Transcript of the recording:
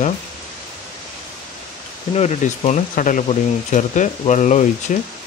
പിന്നെ 1 ടീസ്പൂണ് കടലപ്പൊടിയും ചേർത്ത് വെള്ളം ഒഴിച്ച്.